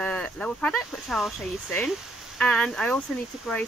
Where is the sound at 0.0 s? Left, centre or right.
Centre.